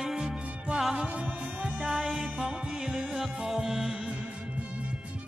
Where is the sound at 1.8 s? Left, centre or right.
Centre.